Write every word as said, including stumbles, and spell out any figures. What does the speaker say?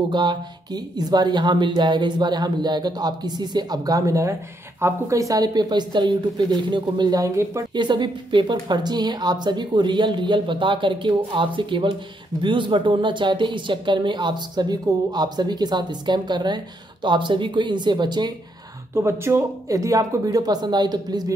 होगा कि इस बार यहाँ मिल जाएगा, इस बार यहाँ मिल जाएगा, तो आप किसी से अफवाह में ना रहें। आपको कई सारे पेपर इस तरह यूट्यूब पे देखने को मिल जाएंगे, पर ये सभी पेपर फर्जी हैं। आप सभी को रियल रियल बता करके वो आपसे केवल व्यूज़ बटोरना चाहते हैं। इस चक्कर में आप सभी को आप सभी के साथ स्कैम कर रहे हैं, तो आप सभी को इनसे बचें। तो बच्चों, यदि आपको वीडियो पसंद आई तो प्लीज़।